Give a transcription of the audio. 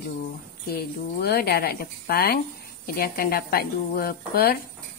Okey, 2 darab depan. Jadi akan dapat 2 per